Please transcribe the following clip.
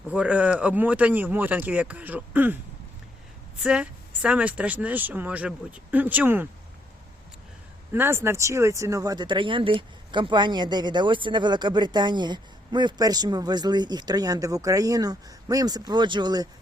Обмотані в мотанків, я кажу. Це саме страшне, що може бути. Чому? Нас навчили цінувати троянди компанія Девіда Остіна, Великобританія. Ми вперше везли їх троянди в Україну. Ми їм супроводжували.